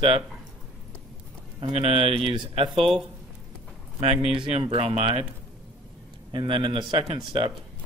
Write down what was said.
Step, I'm going to use ethyl magnesium bromide, and then in the second step,